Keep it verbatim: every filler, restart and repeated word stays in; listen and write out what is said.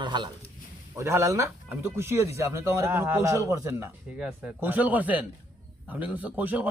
হালাল, ওইটা হালাল না? আমি তো খুশি হয়ে দিছি, আপনি তো আমার কোনো কৌশল করছেন না। ঠিক আছে। কৌশল করছেন আপনি, কিন্তু কৌশল।